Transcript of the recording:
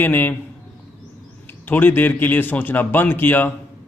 ने थोड़ी देर के लिए सोचना बंद किया।